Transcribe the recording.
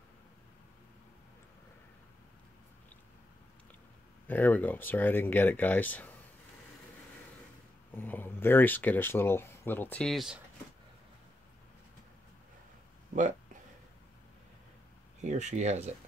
There we go. Sorry I didn't get it, guys. Oh, very skittish little tease. But he or she has it.